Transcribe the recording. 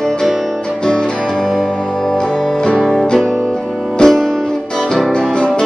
(no speech)